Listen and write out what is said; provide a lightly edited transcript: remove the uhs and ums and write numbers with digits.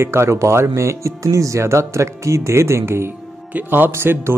कारोबार में इतनी ज़्यादा तरक्की दे देंगे कि आपसे दो।